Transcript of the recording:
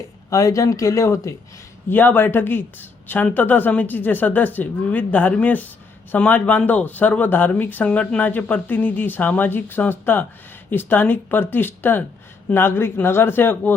आयोजन केले होते. या बैठकीत शांतता समितीचे सदस्य, विविध धार्मिक समाज बांधव, सर्व धार्मिक संघटनाचे प्रतिनिधी, सामाजिक संस्था, स्थानिक प्रतिष्ठित नागरिक, नगरसेवक व.